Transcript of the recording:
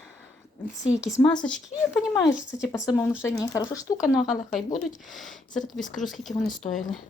Ці якісь масочки. Я розумію, що це типу самовнушення хороша штука, ну, але хай будуть. Зараз тобі скажу, скільки вони стоїли.